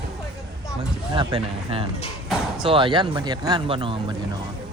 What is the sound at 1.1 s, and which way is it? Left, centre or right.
Speech, right.